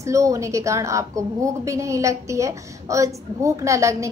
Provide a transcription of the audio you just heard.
लो होने के कारण आपको भूख भी नहीं लगती है और भूख न लगने।